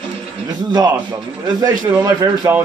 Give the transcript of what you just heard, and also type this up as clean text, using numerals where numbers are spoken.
This is awesome. This is actually one of my favorite songs.